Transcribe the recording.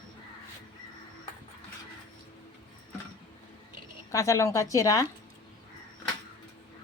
কাঁচা লঙ্কা চেরা।